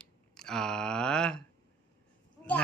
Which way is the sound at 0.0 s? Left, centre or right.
Centre.